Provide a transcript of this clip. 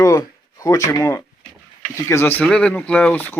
Хочемо, тільки заселили нуклеус.